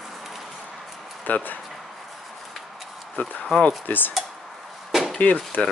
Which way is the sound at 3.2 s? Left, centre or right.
Left.